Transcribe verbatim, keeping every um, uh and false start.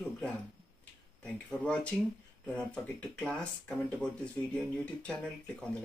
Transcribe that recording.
Program. Thank you for watching. Do not forget to class, comment about this video on YouTube channel, click on the